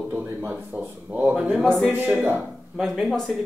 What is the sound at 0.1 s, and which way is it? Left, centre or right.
Speech, right.